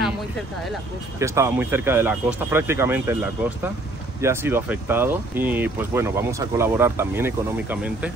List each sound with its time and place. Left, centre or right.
1.2 s speech: centre